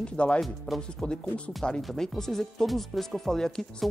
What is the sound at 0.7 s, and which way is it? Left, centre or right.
Speech, centre.